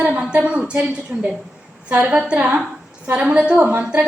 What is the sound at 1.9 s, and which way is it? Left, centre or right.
A woman's voice, right.